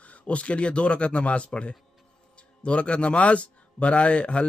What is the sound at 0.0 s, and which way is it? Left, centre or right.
A man's voice, left.